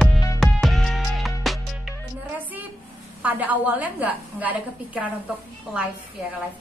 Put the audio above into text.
Sebenarnya sih pada awalnya nggak ada kepikiran untuk live ya, live.